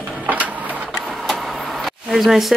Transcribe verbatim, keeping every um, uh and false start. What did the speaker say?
There's my